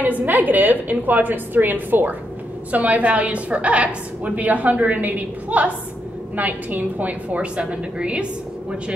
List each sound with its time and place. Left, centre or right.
0.0 s a woman's voice: right